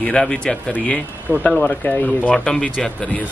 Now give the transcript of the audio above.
घेरा भी चेक करिए, टोटल वर्क है ये। बॉटम भी चेक करिए।